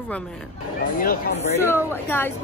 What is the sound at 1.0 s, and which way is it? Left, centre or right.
Speech, left.